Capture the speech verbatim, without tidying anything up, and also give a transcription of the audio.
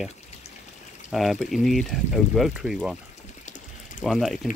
Uh, but you need a rotary one, one that you can